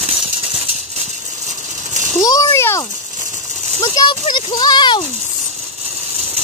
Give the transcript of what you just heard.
Gloria! Look out for the clouds!